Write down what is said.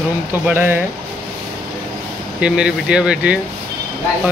Room तो बड़ा है। ये मेरी बिटिया बैठी है।